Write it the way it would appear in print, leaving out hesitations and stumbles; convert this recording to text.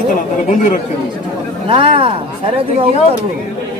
না, সারা দিবা উতারবো।